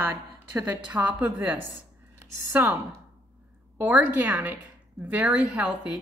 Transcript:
Add to the top of this some organic, very healthy.